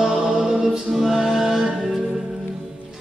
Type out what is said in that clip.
Love's ladder.